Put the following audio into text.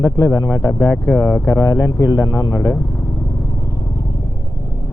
ఉండట్లేదు అనమాట. బ్యాక్ ఒక రాయల్ ఎన్ఫీల్డ్ అన్న ఉన్నాడు.